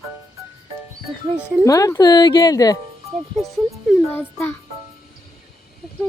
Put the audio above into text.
Yaklaşalım mı? Martı geldi. Yaklaşalım mı biraz daha?